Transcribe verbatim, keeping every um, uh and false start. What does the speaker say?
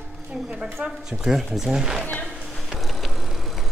Dziękuję bardzo. Dziękuję, do widzenia.